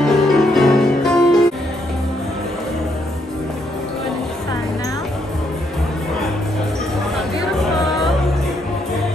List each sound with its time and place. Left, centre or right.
0.0 s music: centre